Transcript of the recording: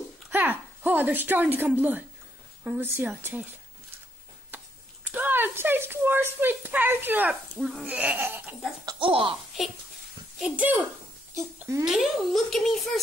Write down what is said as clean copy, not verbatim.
Ha! Oh, they're starting to come blood. Well, let's see how it tastes. God, it tastes worse than ketchup. Oh. Hey, dude, can you look at me for a